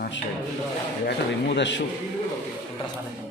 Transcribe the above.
Not sure. You have to remove the shoe.